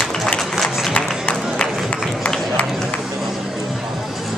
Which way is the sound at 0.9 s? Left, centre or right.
Left.